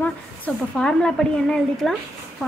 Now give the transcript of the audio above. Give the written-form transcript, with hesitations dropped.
So இப்போ formula படி என்ன எழுதிக்கலாம்?